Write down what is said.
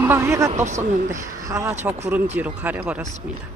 금방 해가 떴었는데 아, 저 구름 뒤로 가려버렸습니다.